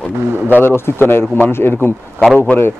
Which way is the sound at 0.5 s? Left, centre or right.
Left.